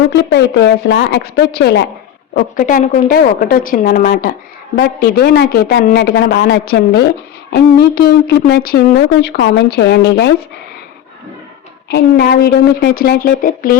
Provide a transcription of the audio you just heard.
Clip అయితే అసలు expect చేయలే, ఒక్కటి అనుకుంటే ఒకటి వచ్చిందనమాట. బట్ ఇదే నాకైతే అన్నట్టుగా బాగా నచ్చింది. అండ్ మీకు ఏం క్లిప్ నచ్చిందో కొంచెం కామెంట్ చేయండి గైస్. అండ్ నా వీడియో మీకు నచ్చినట్లయితే ప్లీజ్.